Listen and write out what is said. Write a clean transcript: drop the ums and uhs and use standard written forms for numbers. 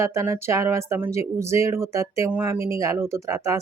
जाताना 4 वाजता म्हणजे उजेड होता तेव्हा आम्ही निघालो होतो. तर आता.